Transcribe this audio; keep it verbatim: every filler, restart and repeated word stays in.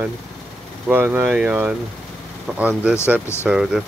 Banayan on this episode.